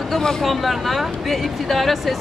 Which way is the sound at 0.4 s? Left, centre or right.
Centre.